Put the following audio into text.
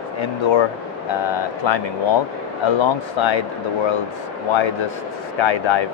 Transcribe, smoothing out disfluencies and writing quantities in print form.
indoor climbing wall alongside the world's widest skydive.